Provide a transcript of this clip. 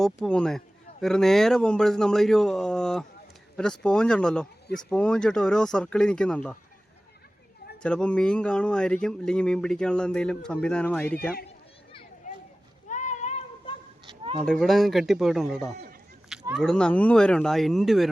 Rope പോകുന്നേ ഒരു നേരെ പോകുമ്പോഴത്തേക്ക് നമ്മളൊരു ഒരു സ്പോഞ്ച് ഉണ്ടല്ലോ, ഈ സ്പോഞ്ച് ഇട്ട് ഓരോ സർക്കിളിൽ നിൽക്കുന്നുണ്ടോ. ചിലപ്പോൾ മീൻ കാണുമായിരിക്കും, ഇല്ലെങ്കിൽ മീൻ പിടിക്കാനുള്ള എന്തെങ്കിലും സംവിധാനമായിരിക്കാം. അവിടെ ഇവിടെ കെട്ടിപ്പോയിട്ടുണ്ട് കേട്ടോ. ഇവിടുന്ന് അങ്ങ് വരെ ഉണ്ട്, ആ എൻഡ് വരെ.